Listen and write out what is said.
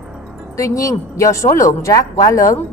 Tuy nhiên, do số lượng rác quá lớn.